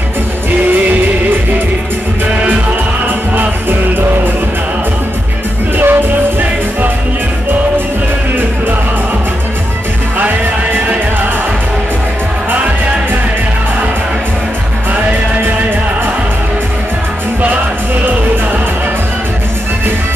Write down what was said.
Ik me aan Barcelona, droom nog steeds van je wondere pracht. Ai, ai, ai, ai, ai, ai, ai, ai, ai, ai, ai, Barcelona.